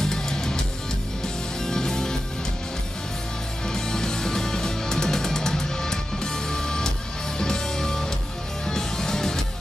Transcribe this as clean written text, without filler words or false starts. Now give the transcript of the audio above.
(no speech)